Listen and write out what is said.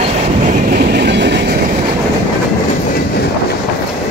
(no speech)